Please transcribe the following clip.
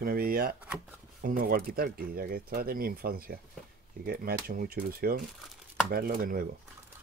No veía unos walkie-talkie, ya que esto es de mi infancia. Así que me ha hecho mucha ilusión verlo de nuevo.